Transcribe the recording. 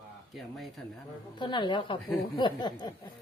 แก้ไม่ท่านนะ เท่านั้นแล้วค่ะปู่